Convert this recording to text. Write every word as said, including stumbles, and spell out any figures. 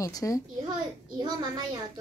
你吃。以后以后妈妈要。